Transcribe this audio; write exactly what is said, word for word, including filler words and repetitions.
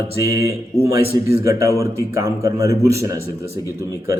जे उमायसिटीज गटावरती काम करणारे बुरशीनाशक, जसे की तुम्ही कर.